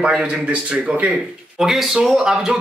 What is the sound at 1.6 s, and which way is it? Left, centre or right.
Speech, centre.